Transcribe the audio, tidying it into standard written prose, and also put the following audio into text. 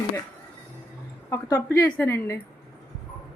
ఒక తప్పు చేశానండి.